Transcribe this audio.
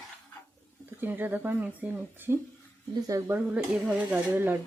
তো চিনিটা দেখো আমি মিশিয়ে নিচ্ছি। প্লিজ একবার হলো এভাবে গাজরের লাড্ডু।